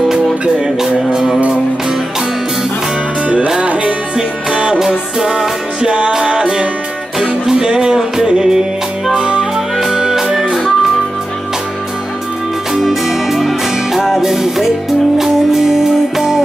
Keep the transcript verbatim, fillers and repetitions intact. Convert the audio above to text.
Down. Well, I ain't seen the sunshine in three damn days. I've been waiting on you.